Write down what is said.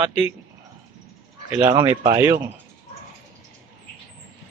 Matik. Kailangan may payong.